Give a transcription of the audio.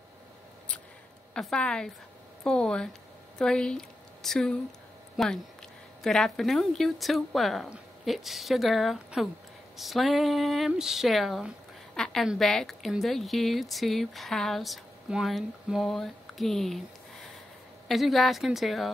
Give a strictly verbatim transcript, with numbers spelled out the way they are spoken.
A five, four, three, two, one. Good afternoon, YouTube world. It's your girl, who? Slim Shell. I am back in the YouTube house one more again. As you guys can tell,